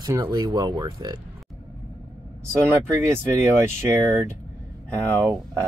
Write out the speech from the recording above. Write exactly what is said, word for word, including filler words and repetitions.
Definitely well worth it. So in my previous video, I shared how uh,